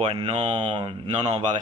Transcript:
Pues no nos va a dejar.